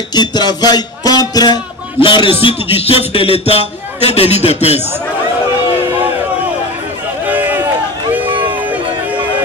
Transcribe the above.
Qui travaillent contre la réussite du chef de l'État et de l'UDPS.